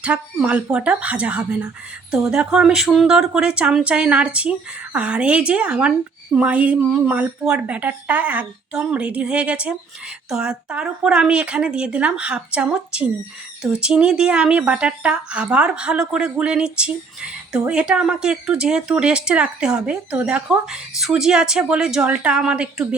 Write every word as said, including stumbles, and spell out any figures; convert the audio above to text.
মালপোয়াটা ভাজা হবে না। তো দেখো আমি সুন্দর করে চামচায় নাড়ছি, আর এই যে আমার মাই মালপোয়ার ব্যাটারটা একদম রেডি হয়ে গেছে। তো তার উপর আমি এখানে দিয়ে দিলাম হাফ চামচ চিনি। তো চিনি দিয়ে আমি বাটারটা আবার ভালো করে গুলে নিচ্ছি। তো এটা আমাকে একটু যেহেতু রেস্টে রাখতে হবে, তো দেখো সুজি আছে বলে জলটা আমার একটু।